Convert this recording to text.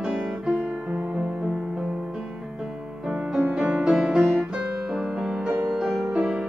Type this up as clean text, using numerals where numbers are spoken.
(no speech)